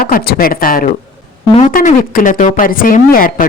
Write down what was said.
ఖర్చు పెడతారు. నూతన వ్యక్తులతో పరిచయం ఏర్పడుతుంది.